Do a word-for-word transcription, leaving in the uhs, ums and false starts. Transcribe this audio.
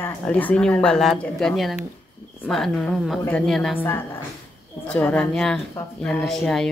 Alisin yung balat. Ganyan ang maano, ma, ganyan ang itsura niya. Yan na siya.